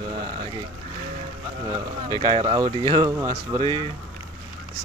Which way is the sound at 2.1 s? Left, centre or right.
Centre.